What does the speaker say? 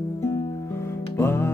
(no speech)